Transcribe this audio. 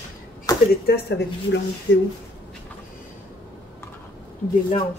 Je fais des tests avec vous là, il est où? Il est là en